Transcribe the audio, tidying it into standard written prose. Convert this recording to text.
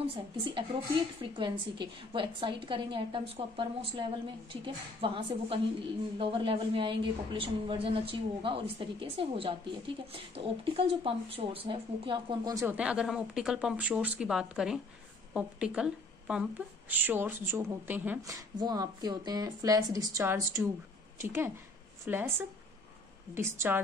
है किसी appropriate frequency के, वो एक्साइट करेंगे एटम्स को upper most level में, ठीक है, वहां से वो कहीं लोअर लेवल में आएंगे, population inversion achieve होगा और इस तरीके से हो जाती है, ठीक है। तो ऑप्टिकल जो पंप सोर्स है वो क्या कौन कौन से होते हैं? अगर हम optical pump source की बात करें, optical pump source जो होते हैं वो आपके होते हैं flash discharge tube, ठीक है, फ्लैश डिस्चार्ज।